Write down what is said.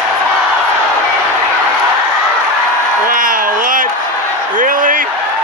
Wow, what? Really?